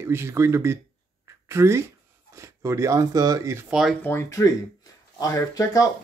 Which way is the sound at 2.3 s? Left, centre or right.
Right.